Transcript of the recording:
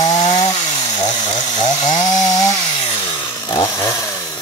(no speech)